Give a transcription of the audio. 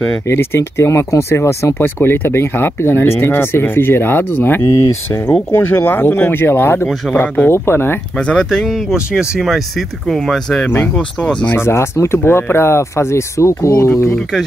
Eles têm que ter uma conservação pós-colheita bem rápida, né? Eles têm que ser refrigerados, né? Isso, é. Ou congelado, né? Ou congelado, para polpa, né? Mas ela tem um gostinho assim mais cítrico, mas é bem gostosa, sabe? mais Ácido, muito boa para fazer suco. Tudo que a